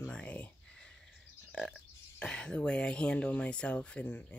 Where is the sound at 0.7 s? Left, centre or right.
Centre.